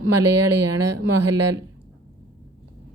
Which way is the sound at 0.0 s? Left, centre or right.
Right.